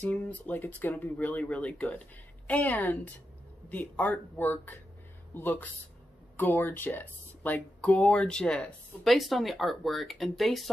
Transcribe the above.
Seems like it's gonna be really, really good. And the artwork looks gorgeous. Like, gorgeous. Based on the artwork and based